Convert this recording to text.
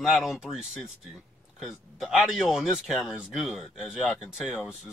Not on 360, because the audio on this camera is good, as y'all can tell. It's